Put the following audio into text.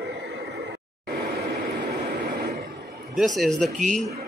This is the key.